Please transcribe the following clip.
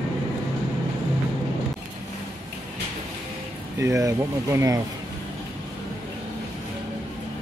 Yeah, what am I going to have?